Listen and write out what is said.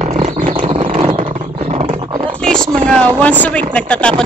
At least mga once a week nagtatapon.